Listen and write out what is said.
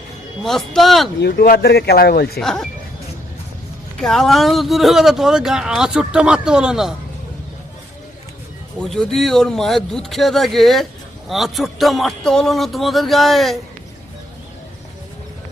মাস্তান। ইউটিউবারদেরকে খেলাবে বলছে। কেলানো তো দূরের কথা, তোমাদের আঁচড়টা মারতে বলো না। ও যদি ওর মায়ের দুধ খেয়ে থাকে, আঁচড়টা মারতে বলো না তোমাদের গায়ে।